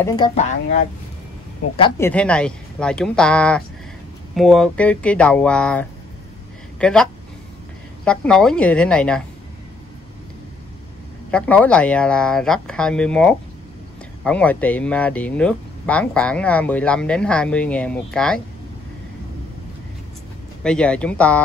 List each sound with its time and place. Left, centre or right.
0.0 s speech: centre
1.8 s speech: centre
11.2 s speech: centre
20.6 s speech: centre